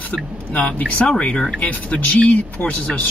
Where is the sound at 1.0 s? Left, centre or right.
Centre.